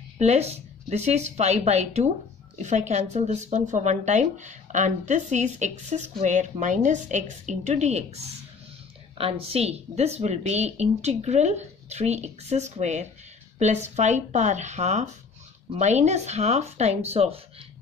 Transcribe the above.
Plus this is 5 by 2 if I cancel this one for one time, and this is x square minus x into dx. And see, this will be integral 3x square plus 5 power half minus half times of